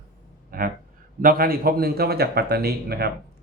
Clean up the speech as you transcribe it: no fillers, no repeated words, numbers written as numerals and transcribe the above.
นะครับดาวอังคารอีกภพหนึ่งก็มาจากปัตตานีนะครับ